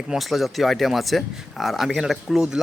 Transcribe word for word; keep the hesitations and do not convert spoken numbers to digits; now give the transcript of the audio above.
মশলা জাতীয় আইটেম আছে। আর আমি এখানে একটা ক্লু দিলাম।